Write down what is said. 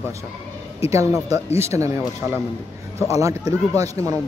భాష, Italian of the east అని అనేవారు చాలామంది. సో అలాంటి తెలుగు భాషని మనం